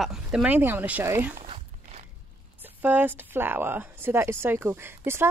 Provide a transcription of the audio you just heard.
The main thing I want to show is the first flower. So that is so cool. This flower